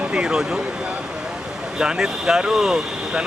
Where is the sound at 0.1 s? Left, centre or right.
Centre.